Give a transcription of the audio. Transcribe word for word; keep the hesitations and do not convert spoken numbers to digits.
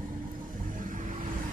(no speech)